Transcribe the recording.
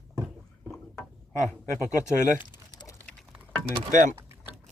ฮะได้ปรากฏเฉยเลย หนึ่งแต้ม